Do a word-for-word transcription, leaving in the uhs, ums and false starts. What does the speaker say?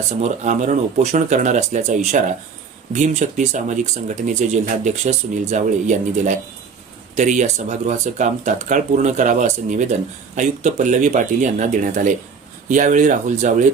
समोर आमरण उपोषण करणार असल्याचा इशारा भीमशक्ती सामाजिक संघटनेचे जिल्हाध्यक्ष सुनील जावळे यांनी दिलाय. तरी या सभागृहाचं काम तात्काळ पूर्ण करावं असं निवेदन आयुक्त पल्लवी पाटील यांना देण्यात आले. यावेळी राहुल जावळे.